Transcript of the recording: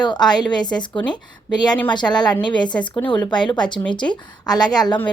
Oil వేసేసుకుని బిర్యానీ మసాలాలు అన్నీ వేసేసుకుని ఉల్లిపాయలు, పచ్చిమిర్చి, అలాగే అల్లం.